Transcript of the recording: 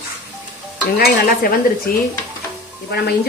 வெங்காயம் நல்லா செவந்துருச்சு. இப்போ நம்ம இஞ்சி